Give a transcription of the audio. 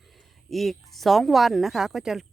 อีก2 วันนะคะก็จะ